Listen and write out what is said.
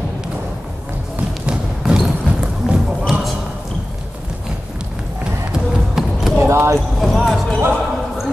Nie daj.